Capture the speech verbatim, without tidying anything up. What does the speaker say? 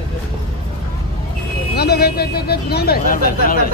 Kunal भाई, wait wait wait wait Kunal भाई।